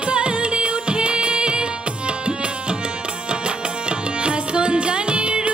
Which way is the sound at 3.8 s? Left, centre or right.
Right.